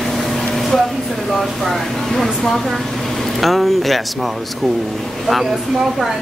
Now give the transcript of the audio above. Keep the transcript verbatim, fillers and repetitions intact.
twelve piece and a large fry. You want a small fry? Um, yeah, small is cool. Okay, a small fry.